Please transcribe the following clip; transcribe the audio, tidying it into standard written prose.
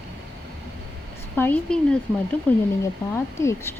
Spiciness மட்டும் கொஞ்சம் நீங்கள் பார்த்து எக்ஸ்ட்ரா.